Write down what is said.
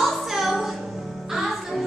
Also, Ozma.